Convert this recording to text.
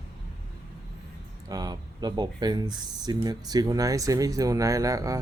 ระบบเป็น Synchronize Semi Synchronize และก็